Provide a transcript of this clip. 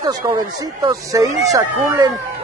Estos jovencitos se insaculen.